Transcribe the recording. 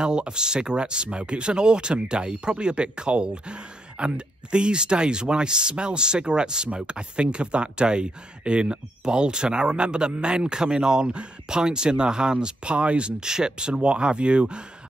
Of cigarette smoke. It was an autumn day, probably a bit cold. And these days, when I smell cigarette smoke, I think of that day in Bolton. I remember the men coming on, pints in their hands, pies and chips and what have you.